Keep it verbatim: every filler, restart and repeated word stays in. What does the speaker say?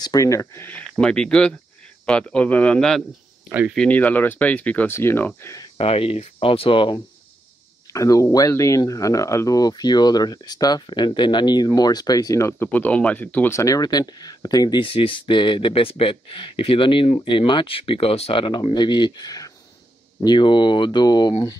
Sprinter might be good, but other than that, if you need a lot of space, because you know, I also I do welding and I do a few other stuff, and then I need more space, you know, to put all my tools and everything. I think this is the, the best bet. If you don't need much, because I don't know, maybe you do